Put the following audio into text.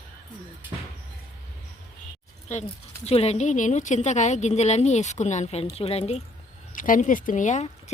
Friends చూడండి, నేను చింతకాయ గింజలన్నీ వేసుకున్నాను ఫ్రెండ్స్. చూడండి కనిపిస్తున్నాయా?